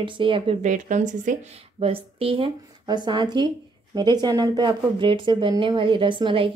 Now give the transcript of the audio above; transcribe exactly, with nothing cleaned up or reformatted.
से या फिर ब्रेड क्रम्स से बचती है। और साथ ही मेरे चैनल पे आपको ब्रेड से बनने वाली रसमलाई।